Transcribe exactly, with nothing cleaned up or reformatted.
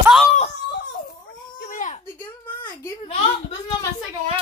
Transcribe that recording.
Oh! Give me that. Give me mine. Give it. No, this is not my second round.